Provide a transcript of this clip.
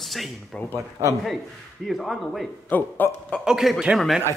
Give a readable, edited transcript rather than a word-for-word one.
Saying, bro, but Okay, he is on the way. Oh, okay, but cameraman, I